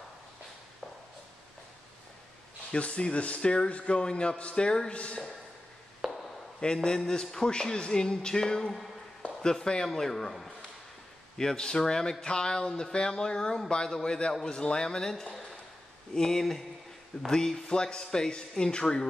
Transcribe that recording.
You'll see the stairs going upstairs, and then this pushes into the family room. You have ceramic tile in the family room. By the way, that was laminate in the flex space entry room.